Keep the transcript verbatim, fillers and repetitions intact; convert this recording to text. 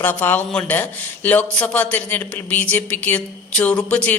പ്രഭാവം കൊണ്ട് ലോക്സഭാ തെരഞ്ഞെടുപ്പിൽ ബി ജെ പിക്ക് തുറുപ്പ്.